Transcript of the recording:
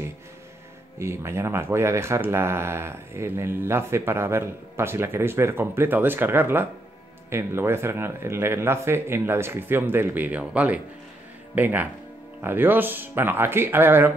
Y mañana más. Voy a dejar el enlace para ver, para si la queréis ver completa o descargarla. Lo voy a hacer el enlace en la descripción del vídeo, ¿vale? Venga, adiós. Bueno, aquí, a ver,